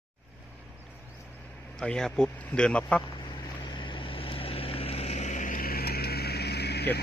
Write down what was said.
เอาหญ้าปุ๊บเดินมาปั๊บ เก็บ